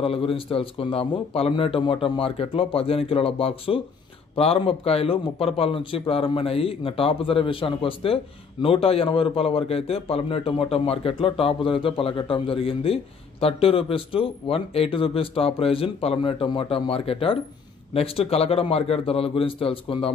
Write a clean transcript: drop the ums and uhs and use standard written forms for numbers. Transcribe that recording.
ధరల గురించి తెలుసుకుందాము. పలమనేరు టమోటా మార్కెట్లో 15 కిలోల బాక్సు ప్రారంభ కాయలు 30 రూపాయల నుంచి ప్రారంభమైనాయి. ఇంకా టాప్ ధర విషయానికి వస్తే 180 రూపాయల వరకు అయితే పలమనేరు టమోటా మార్కెట్లో టాప్ ధర అయితే పలకటం జరిగింది. 30 rupees to 180 rupees top price in Palamaner tomato market yard. Next Kalakada market ధరల గురించి తెలుసుకుందాం.